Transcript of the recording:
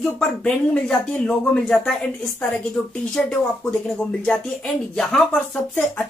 के ऊपर ब्रांडिंग मिल जाती है, लोगो मिल जाता है एंड इस तरह की जो टी शर्ट है वो आपको देखने को मिल जाती है। एंड यहाँ पर सबसे